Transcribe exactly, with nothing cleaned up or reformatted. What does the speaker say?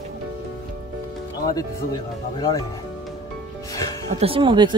上がってってすぐやから食べられへん。私も別。